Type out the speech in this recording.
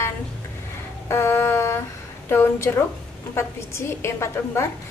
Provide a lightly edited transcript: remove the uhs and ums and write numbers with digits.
Daun jeruk 4 biji, 4 lembar.